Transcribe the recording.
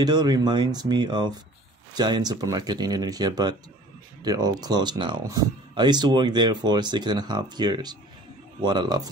Lidl reminds me of Giant supermarket in Indonesia, but they're all closed now. I used to work there for 6.5 years. What a lovely.